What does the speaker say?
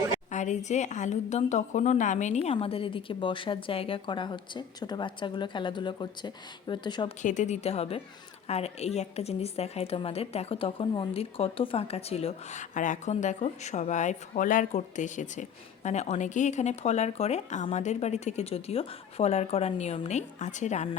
আর এই যে আলুর দম তখনও নামেনি, আমাদের এদিকে বসার জায়গা করা হচ্ছে, ছোট বাচ্চাগুলো খেলাধুলো করছে, এবার তো সব খেতে দিতে হবে। আর এই একটা জিনিস দেখাই তোমাদের, দেখো তখন মন্দির কত ফাঁকা ছিল, আর এখন দেখো সবাই ফলার করতে এসেছে। মানে অনেকেই এখানে ফলার করে, আমাদের বাড়ি থেকে যদিও ফলার করার নিয়ম নেই, আছে রান্না।